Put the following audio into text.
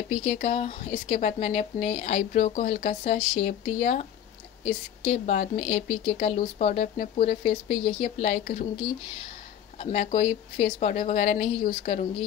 APK का। इसके बाद मैंने अपने आईब्रो को हल्का सा शेप दिया। इसके बाद मैं APK का लूज़ पाउडर अपने पूरे फेस पे यही अप्लाई करूँगी। मैं कोई फेस पाउडर वगैरह नहीं यूज़ करूँगी।